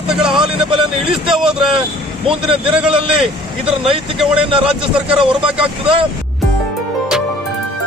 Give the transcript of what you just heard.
ಹಾಲಿನ ಬೆಲೆಯನ್ನು ಇಳಿಸದೆ ಹೋದ್ರೆ ಮುಂದಿನ ದಿನಗಳಲ್ಲಿ ಇದರ ನೈತಿಕ ಹೊಣೆಯನ್ನ ರಾಜ್ಯ ಸರ್ಕಾರ ಹೊರಬೇಕಾಗ್ತದೆ.